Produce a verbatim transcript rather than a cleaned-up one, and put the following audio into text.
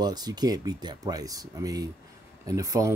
Bucks. You can't beat that price. I mean, and the phone.